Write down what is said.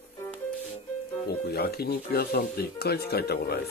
僕、焼肉屋さんって一回しか行ったことないです。